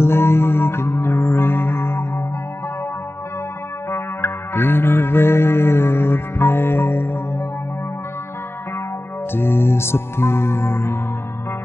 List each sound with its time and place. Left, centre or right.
0.0 s music: left
3.9 s music: left
9.3 s music: left